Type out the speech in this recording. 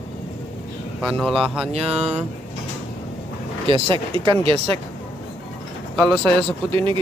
Bahan olahannya gesek, ikan gesek. Kalau saya sebut ini